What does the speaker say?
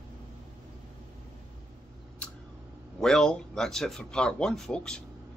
Well, that's it for part one, folks.